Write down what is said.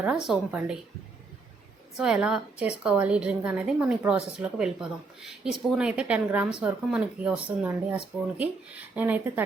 సోంపు అండి. సో ఎలా చేసుకోవాలి డ్రింక్ అనేది మనం ఈ ప్రాసెస్లోకి వెళ్ళిపోదాం. ఈ స్పూన్ అయితే 10 గ్రామ్స్ వరకు మనకి వస్తుందండి. ఆ స్పూన్కి నేనైతే